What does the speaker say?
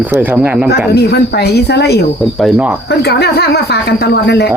เคยทำงานนำกัน เดี๋ยวนี้เพิ่นไปอิสราเอล เพิ่นไปนอก เพิ่นเก่าแนวทางมาฝากกันตลอดนั่นแหละ